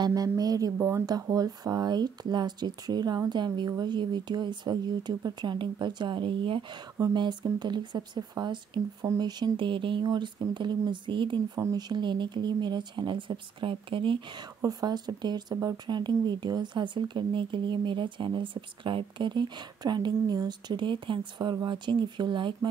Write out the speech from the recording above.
MMA Reborn, the whole fight lasted 3 rounds. And viewers, ये video इस वक्त YouTube पर ट्रेंडिंग पर जा रही है और मैं इसके मुतल्लिक सबसे फास्ट इंफॉर्मेशन दे रही हूँ और इसके मुतल्लिक मज़ीद इंफॉर्मेशन लेने के लिए मेरा चैनल सब्सक्राइब करें और fast updates about trending videos हासिल करने के लिए मेरा चैनल सब्सक्राइब करें। Trending news today. Thanks for watching. If you like my